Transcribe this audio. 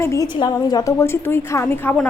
দিয়েছিলাম, আমি যত বলছি তুই খা, আমি খাবো না।